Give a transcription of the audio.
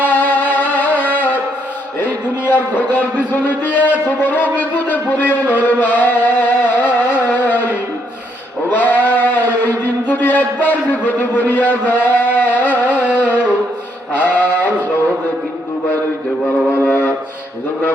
এই দুনিয়ার ধোকার পিছনে দিয়ে এত বড় বিপদে পড়িও না রে ভাই। ও ভাই, ওই দিন যদি একবার বিপদে পড়িয়া যাও, আর সহজে কিন্তু বাইরে হইতে পারবা না। এজন্য।